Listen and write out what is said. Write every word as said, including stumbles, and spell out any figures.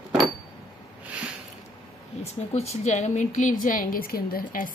इसमें कुछ जाएगा, मिंट लीव जाएंगे इसके अंदर ऐसे।